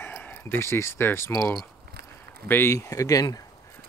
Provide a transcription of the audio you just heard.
This is the small bay again.